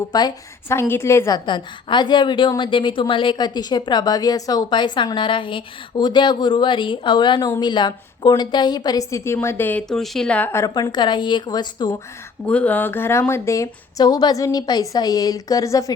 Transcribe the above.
उपाय सांगितले जातात. आज या व्हिडिओमध्ये मी तुम्हाला एक अतिशय प्रभावी असा उपाय सांगणार आहे. उद्या गुरुवारी आवळा नवमीला कोणत्याही परिस्थितीमध्ये तुळशीला अर्पण करा ही एक वस्तू. घरामध्ये चहूबाजूंनी पैसा येईल, कर्ज.